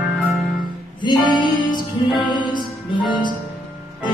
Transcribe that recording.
This Christmas.